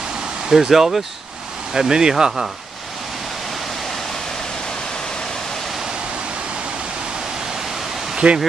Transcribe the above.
Here's Elvis at Minnehaha. Came here.